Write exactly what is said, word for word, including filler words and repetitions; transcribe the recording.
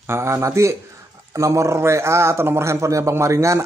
Ah, nanti nomor W A atau nomor handphonenya Bang Maringan.